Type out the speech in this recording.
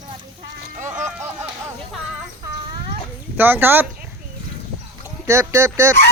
ทองครับ เก็บเก็บเก็บ.